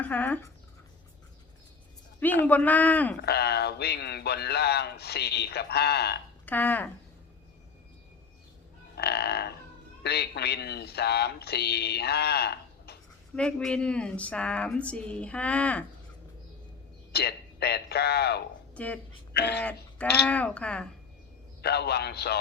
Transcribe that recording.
คะ วิ่งบนล่าง วิ่งบนล่าง4กับ5 ค่ะ เลขวิน3 4 5 เลขวิน3 4 5 7 8 9 7 8 9ค่ะ ระวัง